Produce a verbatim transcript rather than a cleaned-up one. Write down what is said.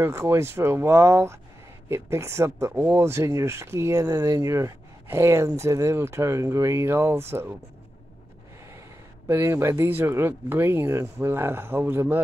Turquoise for a while, it picks up the oils in your skin and in your hands, and it'll turn green also. But anyway, these are look green when I hold them up.